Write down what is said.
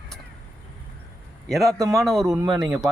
யதார்த்தமான ஒரு உண்மை நீங்கள்.